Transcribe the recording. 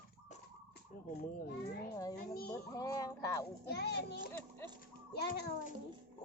ยังหัวมืออยู่ เมื่อยมันเบิดแห้งเถ่า ยายอันนี้ ยายเอาอันนี้